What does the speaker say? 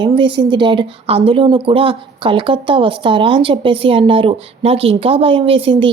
వేసింది డాడ్. అందులోనూ కూడా కలకత్తా వస్తారా అని చెప్పేసి అన్నారు. నాకు ఇంకా భయం వేసింది.